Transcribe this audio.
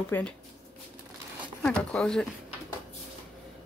Opened. I gotta close it.